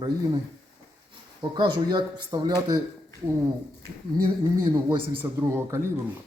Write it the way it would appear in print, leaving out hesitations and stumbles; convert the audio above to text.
України. Покажу, як вставляти у міну 82-го калібру.